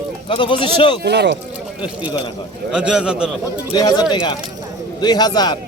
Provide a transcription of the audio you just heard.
কত? 2500? 15। কি করে কয়? 2000 ধরো। 2000 টাকা, 2000।